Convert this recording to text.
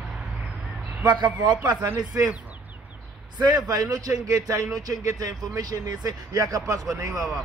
Vakabva vapaza neserver. Server inochengeta information yese yakapazwa neivava.